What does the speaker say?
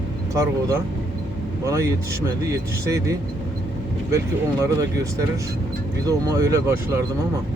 Kargoda. Bana yetişmedi. Yetişseydi belki onları da gösterir. Videoma öyle başlardım ama.